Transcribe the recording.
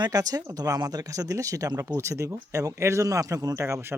কাছে অথবা আমাদের কাছে দিলে সেটা আমরা পৌঁছে দিব এবং এর জন্য আপনার কোনো টাকা পয়সা।